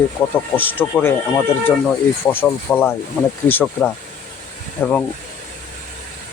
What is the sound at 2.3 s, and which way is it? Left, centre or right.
Speech, centre.